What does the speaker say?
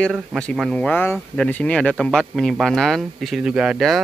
Masih manual, dan di sini ada tempat penyimpanan, di sini juga ada.